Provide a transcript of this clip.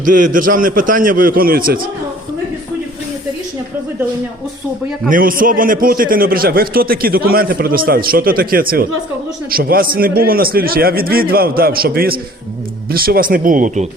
Державне питання виконується. Колегії суддів прийнято рішення про видалення особи, яка Не особу не путайте, не ображайте. Ви хто такі, документи предоставите? Що то таке це? Будь ласка, оголошена Щоб вас не було на слідуюче. Я відвід вам дав, щоб більше вас не було тут.